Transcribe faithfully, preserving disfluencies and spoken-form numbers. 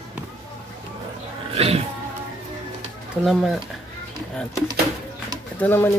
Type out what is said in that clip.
Ito naman, yan. Ito naman.